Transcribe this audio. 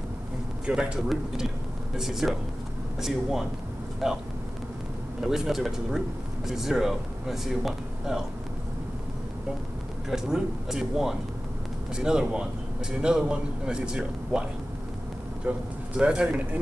And go back to the root, continue. I see 0, I see a 1, L. And I leaf node, go back to the root, I see 0, and I see a 1, L. Go back to the root, I see a 1, I see another 1, I see another 1, and I see 0, Y. So that's how you're going to end.